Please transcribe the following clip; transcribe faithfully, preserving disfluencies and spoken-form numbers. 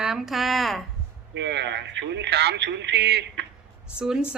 ามค่ะ เออศูนย์สามศูนย์สี่ ศูนย์